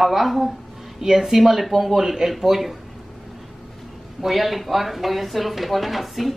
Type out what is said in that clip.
Abajo y encima le pongo el pollo. Voy a licuar, voy a hacer los frijoles así.